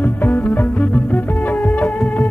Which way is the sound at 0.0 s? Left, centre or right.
Left.